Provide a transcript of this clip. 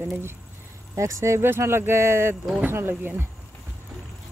نے جی۔ ایک سیب اس نال لگا ہے، دو اس نال لگے نے۔